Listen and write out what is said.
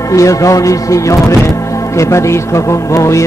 Io sono il Signore che patisco con voi.